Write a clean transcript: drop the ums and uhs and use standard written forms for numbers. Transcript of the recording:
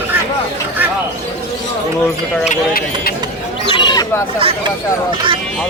1500 টাকা করে চাইতেছে। এগুলো আছে আমাদের বাসায় আরো আছে।